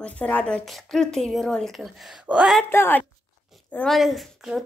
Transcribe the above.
Вас радовать крутыми роликами. Это ролик.